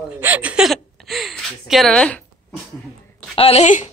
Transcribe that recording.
Quiero ver. Vale.